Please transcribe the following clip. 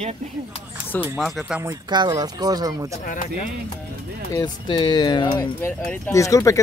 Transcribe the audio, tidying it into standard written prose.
Su más que están muy caras las cosas, mucho. Sí. Disculpe, ¿qué